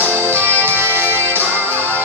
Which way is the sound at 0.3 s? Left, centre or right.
Right.